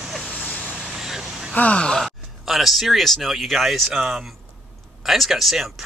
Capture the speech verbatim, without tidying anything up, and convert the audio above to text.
On a serious note, you guys, um, I just gotta say I'm